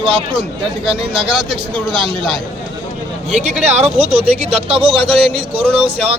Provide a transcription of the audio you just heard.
वापरून त्या ठिकाणी नगराध्यक्ष निवडून आणलेला आहे. एकीकडे आरोप होत होते की दत्ताभाऊ गाजळे यांनी कोरोना सेवा.